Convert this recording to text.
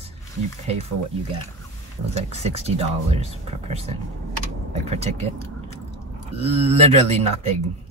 You pay for what you get. It was like $60 per person, like per ticket. Literally nothing.